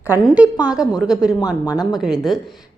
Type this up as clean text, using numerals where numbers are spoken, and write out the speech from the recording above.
கண்டிப்பாக முருகப்பெருமான் மனம் மகிழ்ந்து.